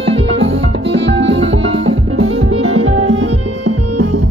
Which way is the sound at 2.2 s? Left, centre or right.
Right.